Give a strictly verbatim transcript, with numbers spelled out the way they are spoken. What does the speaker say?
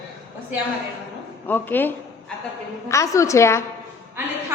પછી આમાં રેડવાનું. ઓકે. આ તપેલું. આ શું છે આ? આને.